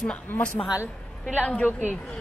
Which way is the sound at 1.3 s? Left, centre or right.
Left.